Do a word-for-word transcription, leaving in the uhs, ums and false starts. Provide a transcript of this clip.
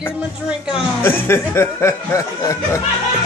Get my drink on.